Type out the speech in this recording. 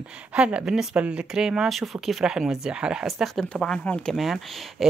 هلا بالنسبة للكريمة شوفوا كيف راح نوزعها. راح استخدم طبعا هون كمان.